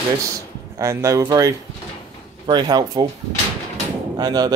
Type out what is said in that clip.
This, and they were very, very helpful, and they